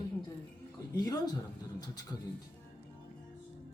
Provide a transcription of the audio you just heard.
힘들 것. 이런 사람들은 솔직하게.